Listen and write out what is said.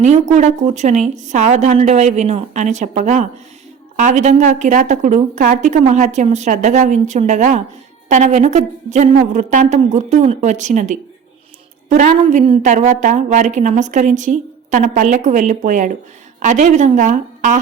నీవు కూడా కూర్చొని సావధానుడివై విను అని చెప్పగా, ఆ విధంగా కిరాతకుడు కార్తీక మహాత్మ్యము శ్రద్ధగా వించుండగా తన వెనుక జన్మ వృత్తాంతం గుర్తు వచ్చినది. పురాణం విన్న తర్వాత వారికి నమస్కరించి తన పల్లెకు వెళ్ళిపోయాడు. అదేవిధంగా ఆ